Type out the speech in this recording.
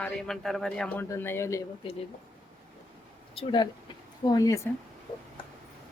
ఏమంటారు మరి, అమౌంట్ ఉన్నాయో లేవో తెలియదు, చూడాలి. ఫోన్ చేసా.